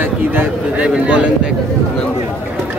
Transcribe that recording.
কি দেখতে যাবেন বলেন, নাম বলুন।